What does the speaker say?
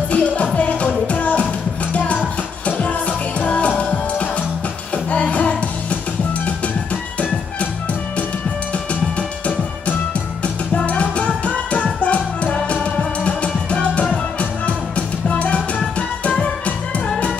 Tí o bá fẹ́ o lè lọ, lọ, lọ sókè lọ. Ẹ̀hẹ́.